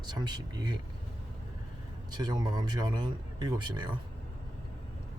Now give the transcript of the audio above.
32회. 최종 마감 시간은 7시네요.